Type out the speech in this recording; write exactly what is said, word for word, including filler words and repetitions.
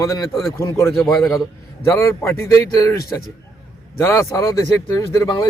আমাদের নেতাদের খুন করেছে, ভয় দেখাতো। যারা পার্টিতেই টেররিস্ট আছে, যারা সারা দেশের টেররিস্টদের বাংলায়।